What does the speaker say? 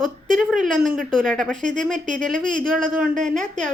ഒത്തിരി ഫ്രില്ലൊന്നും കിട്ടൂല കേട്ടോ. പക്ഷേ ഇത് മെറ്റീരിയൽ വീതി ഉള്ളത് കൊണ്ട് തന്നെ അത്യാവശ്യം.